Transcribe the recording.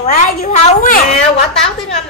Quả dưa hấu nè. Nè, quả táo tiếng Anh.